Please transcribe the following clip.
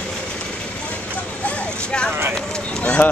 All right.